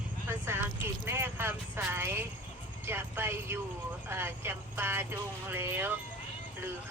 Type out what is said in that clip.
ภาษาอังกฤษแม่คำใส จะไปอยู่จำปาดงแล้ว หรือ